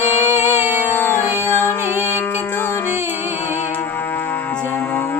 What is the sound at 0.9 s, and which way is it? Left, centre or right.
Music, left.